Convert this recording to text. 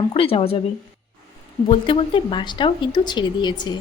করে যাওয়া যাবে। বলতে বলতে বাসটাও কিন্তু ছেড়ে দিয়েছে।